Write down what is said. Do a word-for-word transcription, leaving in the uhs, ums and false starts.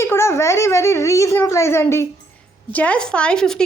కూడా very very reasonable price అండి, just five fifty.